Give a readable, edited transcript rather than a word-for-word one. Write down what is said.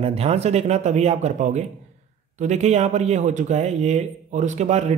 ध्यान से देखना तभी आप कर पाओगे। तो देखिए यहाँ पर ये हो चुका है ये, और उसके बाद।